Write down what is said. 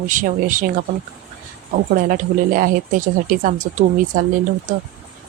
शेवया शेंगा पण उकडायला ठेवलेल्या आहेत. त्याच्यासाठीच आमचं तुमी चाललेलं होतं.